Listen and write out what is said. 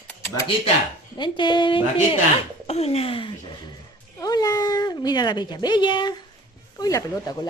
Vaquita. Vente, vente. Vaquita. Hola. Hola. Mira la bella, bella. Uy, la pelota con la.